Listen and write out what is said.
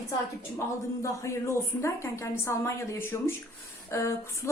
Takipçim aldığımda hayırlı olsun derken kendisi Almanya'da yaşıyormuş. Kusura